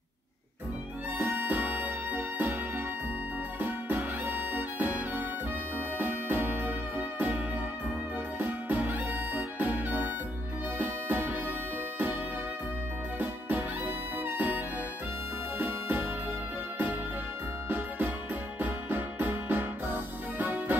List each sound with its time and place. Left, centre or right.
1.1 s music: right
3.5 s music: right
13.2 s music: right
15.6 s music: right
17.6 s music: right